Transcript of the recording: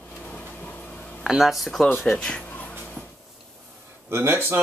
And that's the clove hitch. The next